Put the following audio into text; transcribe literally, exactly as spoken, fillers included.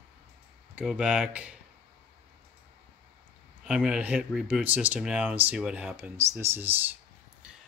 Go back. I'm gonna hit reboot system now and see what happens. This is